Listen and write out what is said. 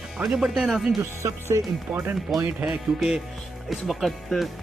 आगे बढ़ते हैं नाज़रीन, जो सबसे इम्पॉर्टेंट पॉइंट है, क्योंकि इस वक्त।